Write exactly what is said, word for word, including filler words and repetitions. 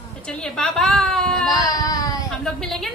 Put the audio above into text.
तो चलिए bye bye, हम लोग मिलेंगे।